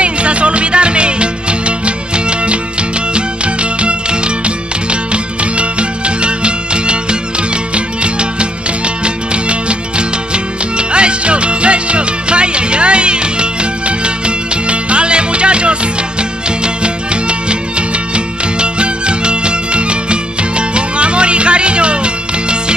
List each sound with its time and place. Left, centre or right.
0.0 s music: right